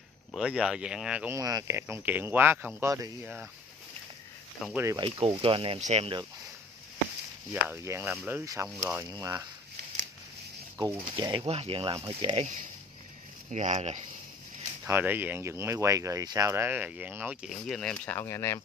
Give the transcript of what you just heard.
Bữa giờ Dạng cũng kẹt công chuyện quá, không có đi bẫy cu cho anh em xem được. Giờ Dạng làm lưới xong rồi nhưng mà cu trễ quá, Dạng làm hơi trễ ra rồi. Thôi để Dạng dựng máy quay rồi sau đó Dạng nói chuyện với anh em sau nha anh em.